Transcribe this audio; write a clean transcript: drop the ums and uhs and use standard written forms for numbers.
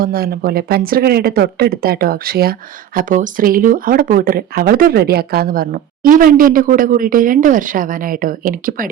എന്ന് പറഞ്ഞ പോലെ പഞ്ചർ കടയുടെ തൊട്ടടുത്താട്ടോ അക്ഷയ. അപ്പോൾ ശ്രീലു അവിടെ പോയിട്ട് അവളത് റെഡിയാക്കാന്ന് പറഞ്ഞു. ഈ വണ്ടി എന്റെ കൂടെ കൂടിയിട്ട് 2 വർഷമാവാനായിട്ടോ. എനിക്ക്